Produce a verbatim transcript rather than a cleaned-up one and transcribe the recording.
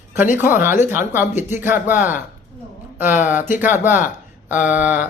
คราวนี้ข้อหาหรือฐานความผิดที่คาดว่า เอ่อที่คาดว่าเอ่อ